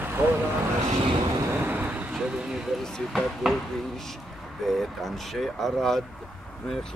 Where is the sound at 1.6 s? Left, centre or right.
Right.